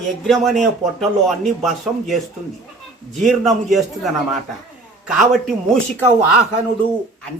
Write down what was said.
యజ్ఞమనే పొట్టలో అన్ని భస్మం చేస్తుంది, జీర్ణము చేస్తుంది అన్నమాట. కాబట్టి మూషిక వాహనుడు.